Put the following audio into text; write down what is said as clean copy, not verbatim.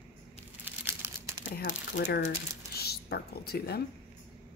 They have glitter sparkle to them.